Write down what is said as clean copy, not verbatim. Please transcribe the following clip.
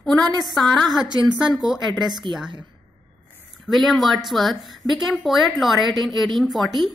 उन्होंने सारा हचिनसन को एड्रेस किया है। William Wordsworth became poet laureate in 1840।